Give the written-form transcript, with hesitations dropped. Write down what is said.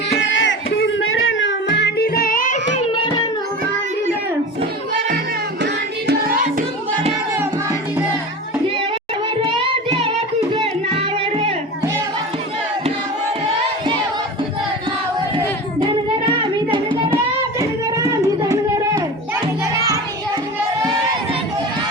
सुंदरन मांडिलं, सुंदरन मांडिलं. देवावर देवा तुझं नावर. धनगर आम्ही धनगर, धनगर आम्ही धनगर.